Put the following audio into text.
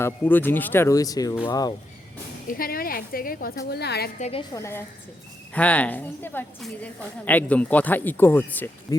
পুরো জিনিসটা রয়েছে। ওয়াও! এখানে মানে এক জায়গায় কথা বললে আর এক জায়গায় শোনা যাচ্ছে। হ্যাঁ, শুনতে পাচ্ছি নিজের কথা। একদম কথা ইকো হচ্ছে।